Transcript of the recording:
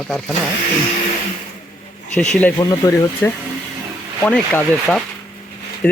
কারখানা, সে সেলাই পণ্য তৈরি হচ্ছে, অনেক কাজের চাপ।